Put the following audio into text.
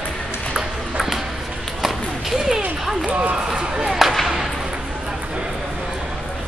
Kim, hallo!